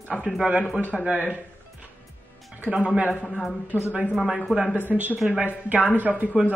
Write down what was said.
Auf den Burgern ultra geil. Ich könnte auch noch mehr davon haben. Ich muss übrigens immer meinen Cola ein bisschen schütteln, weil ich gar nicht auf die Kohlensäure